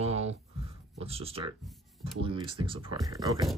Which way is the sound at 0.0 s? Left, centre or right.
Right.